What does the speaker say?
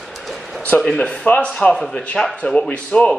So in the first half of the chapter, what we saw